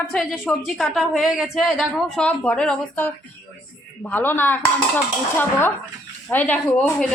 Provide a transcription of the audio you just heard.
আচ্ছা, এই যে সবজি কাটা হয়ে গেছে, দেখো সব ঘরের অবস্থা ভালো না, এখন আমি সব গুছাবো। এই দেখো, ও হইলো।